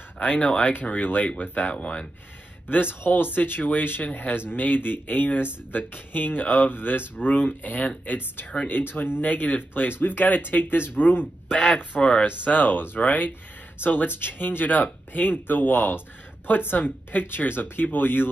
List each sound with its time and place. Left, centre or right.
0.2 s speech: left
2.7 s speech: left
6.7 s speech: left
8.6 s speech: left
9.2 s speech: left
12.0 s speech: left
12.4 s speech: left
13.7 s speech: left